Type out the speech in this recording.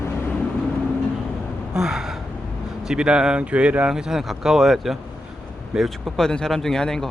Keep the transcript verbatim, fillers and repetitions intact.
아, 집이랑 교회랑 회사는 가까워야죠. 매우 축복받은 사람 중에 하나인 것.